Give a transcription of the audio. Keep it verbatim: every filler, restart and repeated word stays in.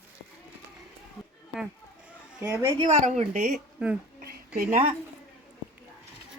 ആ. കേബേജ് വറവുണ്ട്. ഉം. പിന്നെ.